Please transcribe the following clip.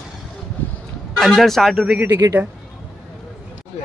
अंदर 60 रुपये की टिकट है।